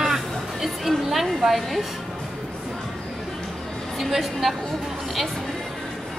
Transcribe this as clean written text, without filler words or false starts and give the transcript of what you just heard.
Ist Ihnen langweilig? Sie möchten nach oben und essen?